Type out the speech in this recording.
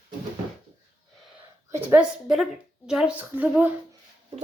Evet, benim canım sıkıldı mı?